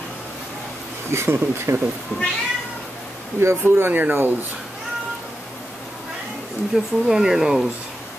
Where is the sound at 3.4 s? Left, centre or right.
Right.